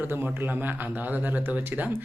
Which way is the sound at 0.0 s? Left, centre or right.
Right.